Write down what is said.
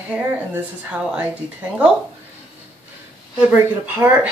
Hair, and this is how I detangle. I break it apart.